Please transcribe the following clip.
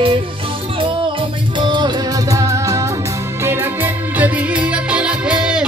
No me importa que la gente diga, que la gente.